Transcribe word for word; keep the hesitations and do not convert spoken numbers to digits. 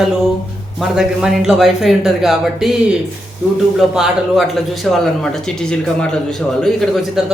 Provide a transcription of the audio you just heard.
మన దగ్గర మన ఇంట్లో వైఫై ఉంటుంది కాబట్టి యూట్యూబ్లో పాటలు అట్లా చూసేవాళ్ళు అనమాట. చిట్టి చిలకమ్మ అట్లా చూసేవాళ్ళు. ఇక్కడికి వచ్చిన తర్వాత.